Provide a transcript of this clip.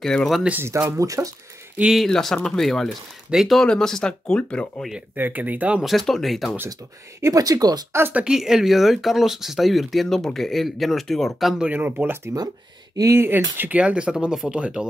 Que de verdad necesitaba muchas. Y las armas medievales. De ahí todo lo demás está cool, pero oye, de que necesitábamos esto, necesitamos esto. Y pues chicos, hasta aquí el video de hoy. Carlos se está divirtiendo porque él ya no lo estoy ahorcando, ya no lo puedo lastimar. Y el Chiquial te está tomando fotos de todo.